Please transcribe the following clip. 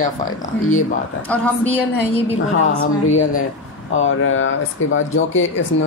फ़ायदा, ये बात है। और हम रियल हैं, ये भी बोला। हाँ, हम रियल हैं। और इसके बाद जो कि इसने।